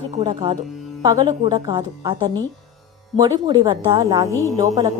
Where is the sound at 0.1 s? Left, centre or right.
Right.